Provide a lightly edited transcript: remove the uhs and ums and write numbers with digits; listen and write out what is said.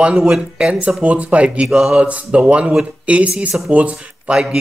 One with N supports 5 GHz, the one with AC supports 5